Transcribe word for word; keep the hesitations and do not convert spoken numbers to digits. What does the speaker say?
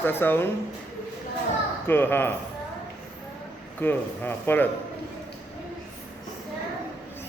Sound क. हा, क. हा, परत.